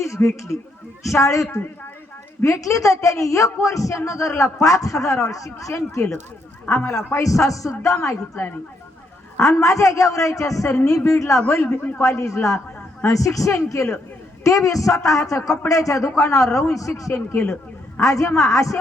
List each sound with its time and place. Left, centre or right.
0.0 s a man's voice: left
8.0 s a woman's voice: left
9.4 s a man's voice: left
17.4 s a sound: centre
18.0 s a man's voice: left